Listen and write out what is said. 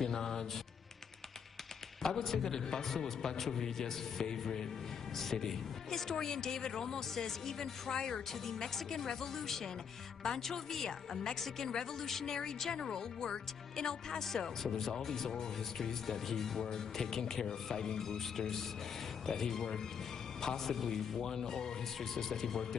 Espionage. I would say that El Paso was Pancho Villa's favorite city. Historian David Romo says even prior to the Mexican Revolution, Pancho Villa, a Mexican revolutionary general, worked in El Paso. So there's all these oral histories that he worked taking care of fighting roosters, that he worked, possibly one oral history says that he worked